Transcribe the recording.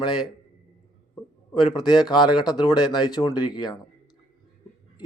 നമ്മളെ ഒരു പ്രത്യേക കാലഘട്ടത്തിലൂടെ നയിച്ചുകൊണ്ടിരിക്കുകയാണ്.